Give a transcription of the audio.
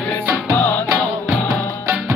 Subhanallah.